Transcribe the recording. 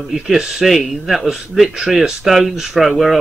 You've just seen that was literally a stone's throw where I